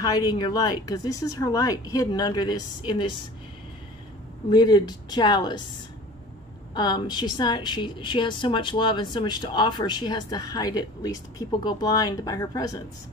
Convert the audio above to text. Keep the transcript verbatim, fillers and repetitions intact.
Hiding your light, because this is her light hidden under this, in this lidded chalice. Um, she's not, she, she has so much love and so much to offer, she has to hide it, at least people go blind by her presence.